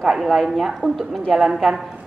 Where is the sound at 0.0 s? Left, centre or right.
Centre.